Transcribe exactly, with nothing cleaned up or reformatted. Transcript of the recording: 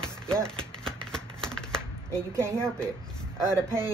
Yep. And you can't help it. Uh, the page.